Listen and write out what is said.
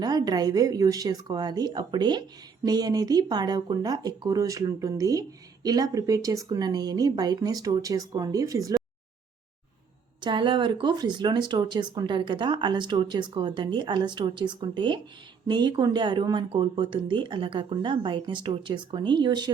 డ్రైవే use చేసుకోవాలి. అప్పుడే నెయ్యి అనేది పాడవకుండా ఎక్కువ రోజులు ఉంటుంది. ఇలా ప్రిపేర్ చేసుకున్న నెయ్యిని బయటనే స్టోర్ చేసుకోండి. ఫ్రిడ్జ్లో చాలా వరకు ఫ్రిడ్జ్లోనే స్టోర్ చేసుకుంటారు కదా, అలా స్టోర్ చేసుకోవద్దండి. అలా స్టోర్ చేసుకుంటే నెయ్యికి ఉండే అరోమాని కోల్పోతుంది. అలా కాకుండా బయటనే స్టోర్ చేసుకొని యూస్.